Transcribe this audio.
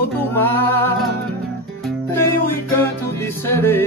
Do mar tem um encanto de sereia.